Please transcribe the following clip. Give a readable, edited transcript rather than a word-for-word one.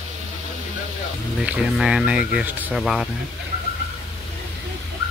देखिए नए नए गेस्ट सब आ रहे हैं।